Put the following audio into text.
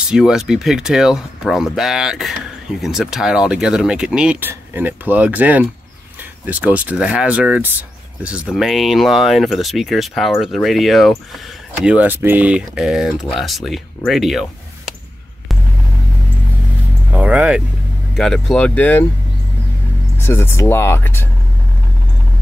USB pigtail around the back. You can zip tie it all together to make it neat, and it plugs in. This goes to the hazards. This is the main line for the speakers, power the radio, USB, and lastly, radio. All right, got it plugged in. It says it's locked.